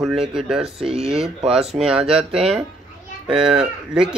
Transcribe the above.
खुलने के डर से ये पास में आ जाते हैं, लेकिन।